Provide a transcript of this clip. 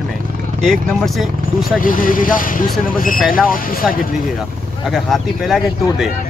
में एक नंबर से दूसरा गेट नहीं दिखेगा, दूसरे नंबर से पहला और तीसरा गेट दिखेगा। अगर हाथी पहला गेट तोड़ दे।